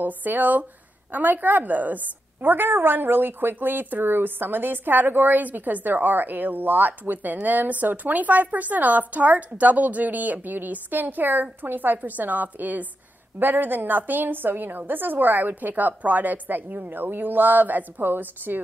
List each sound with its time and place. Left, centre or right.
0.0 s a woman's voice: right